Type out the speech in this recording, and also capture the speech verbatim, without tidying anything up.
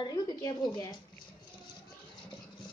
रही हूँ क्योंकि अब हो गया है।